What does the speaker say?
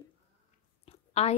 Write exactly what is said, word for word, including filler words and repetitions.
I.